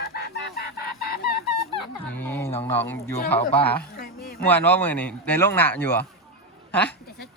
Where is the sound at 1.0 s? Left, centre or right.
Left.